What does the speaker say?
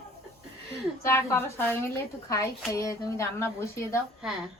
চা করো, সবাই মিলে একটু খাই, খেয়ে তুমি রান্না বসিয়ে দাও। হ্যাঁ।